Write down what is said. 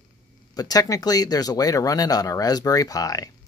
But technically, there's a way to run it on a Raspberry Pi.